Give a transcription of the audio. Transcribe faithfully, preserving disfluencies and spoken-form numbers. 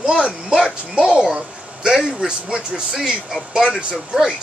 One much more they which receive abundance of grace.